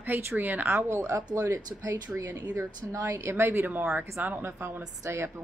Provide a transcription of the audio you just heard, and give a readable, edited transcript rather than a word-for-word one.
Patreon. I will upload it to Patreon either tonight. It may be tomorrow because I don't know if I want to stay up and